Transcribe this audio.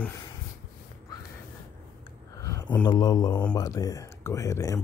On the low low, I'm about to go ahead and